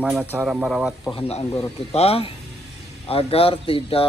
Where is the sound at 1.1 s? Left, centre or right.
Left.